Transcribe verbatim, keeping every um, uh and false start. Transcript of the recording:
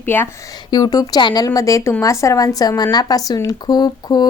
या यूट्यूब चॅनलमध्ये तुम्हा सर्वांचं मनापासून खूप खूप.